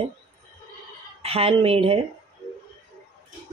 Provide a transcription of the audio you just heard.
Handmade है।